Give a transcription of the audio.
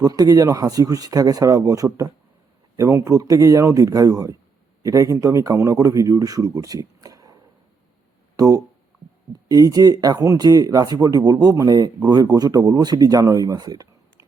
প্রত্যেকে যেন হাসি খুশি থাকে সারা বছরটা এবং প্রত্যেকেই যেন দীর্ঘায়ু হয়, এটাই কিন্তু আমি কামনা করে ভিডিওটি শুরু করছি। তো এই যে এখন যে রাশিফলটি বলবো, মানে গ্রহের গোচরটা বলবো, সেটি জানুয়ারি মাসের।